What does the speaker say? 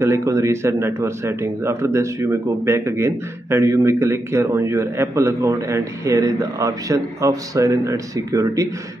Click on reset network settings. After this, you may go back again and you may click here on your Apple account, and here is the option of sign in and security.